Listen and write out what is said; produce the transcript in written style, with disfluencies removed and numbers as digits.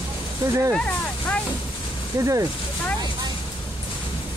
Cái gì? Cái gì?